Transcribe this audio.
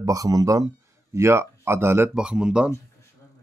Bakımından ya adalet bakımından.